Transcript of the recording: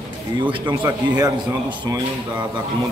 E hoje estamos aqui realizando o sonho da comunidade.